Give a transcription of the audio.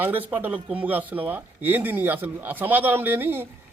కాంగ్రెస్ పార్టీలకు కొమ్ము కాస్తున్నావా? ఏంది నీ అసలు అసమాధానం లేని?